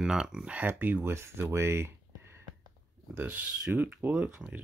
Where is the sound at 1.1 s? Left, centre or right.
Right.